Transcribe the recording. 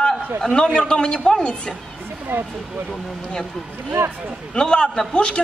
Номер дома не помните? Нет. Ну ладно, Пушкин.